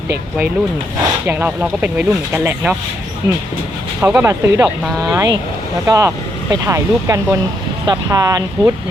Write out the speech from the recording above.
ด็กๆวัยรุ่น อย่างเราเราก็เป็นวัยรุ่นเหมือนกันแหละเนาะ เขาก็มาซื้อดอกไม้ แล้วก็ไปถ่ายรูปกันบนสะพานพุทธ